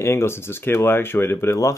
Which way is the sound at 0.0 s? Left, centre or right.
Left.